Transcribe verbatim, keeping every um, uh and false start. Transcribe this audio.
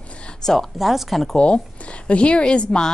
So that is kinda cool. So here is my